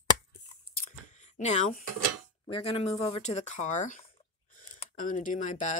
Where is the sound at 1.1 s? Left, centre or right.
Left.